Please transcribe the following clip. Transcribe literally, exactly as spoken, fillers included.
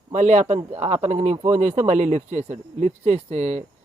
మళ్ళీ అతను అతనికి నేను ఫోన్ చేస్తే మళ్ళీ లిఫ్ట్ చేశాడు. లిఫ్ట్ చేస్తే.